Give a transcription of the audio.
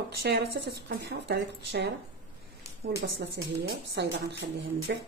القشيره حتى تتبقى محافظة على ديك القشيره، والبصله حتى هي بصيله غنخليها من بعد.